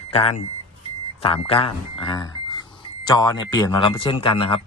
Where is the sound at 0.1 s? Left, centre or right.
Centre.